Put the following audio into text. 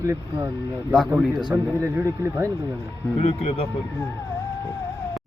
Clip दाखवली इथं समजा. व्हिडिओ क्लिप आहे ना तुझ्याकडे? व्हिडिओ क्लिप दाखवली.